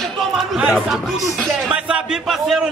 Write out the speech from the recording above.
Brabo demais. Mas sabe, parceiro,